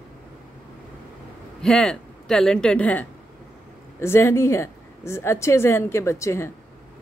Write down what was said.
हैं, टैलेंटेड हैं, जहनी है, अच्छे जहन के बच्चे हैं।